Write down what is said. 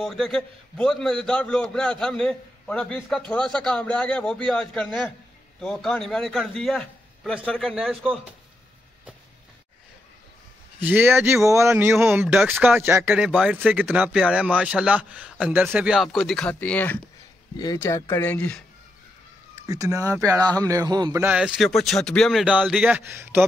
देखे, बहुत मज़ेदार व्लॉग बनाया था हमने और अभी इसका थोड़ा सा काम रह गया, वो भी आज करना है। तो कहानी मैंने कर दी है, प्लस्तर करना है इसको। ये है जी वो वाला new home ducks का, चेक करें बाहर से कितना प्यारा है माशाल्लाह। अंदर से भी आपको दिखाते हैं, ये चेक करें जी कितना प्यारा हमने होम बनाया। इसके ऊपर छत भी हमने डाल दी है। तो।